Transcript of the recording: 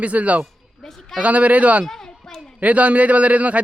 পিছলে যাও। এখন হবে রেদওয়ান, রেদওয়ান মিলাইতে পারলে রেদওয়ান খাই।